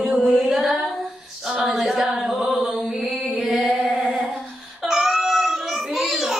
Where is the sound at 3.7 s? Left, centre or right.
Centre.